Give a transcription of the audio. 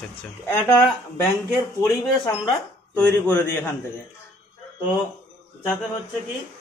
একটা ব্যাংকের পরিবেশ আমরা তৈরি করে দিই এখান থেকে। তো যাতে হচ্ছে কি।